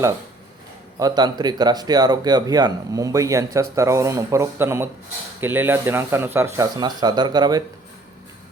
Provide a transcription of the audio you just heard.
अतांत्रिक, राष्ट्रीय आरोग्य अभियान, मुंबई यांच्या स्तरावरून उपरोक्त नमूद केलेल्या दिनांकानुसार शासनास सादर करावेत.